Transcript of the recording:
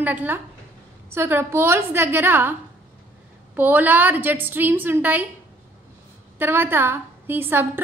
అట్లా. సో ఇక్కడ పోల్స్ దగ్గర polar jet streams ఉంటాయి. తర్వాత ఈ సబ్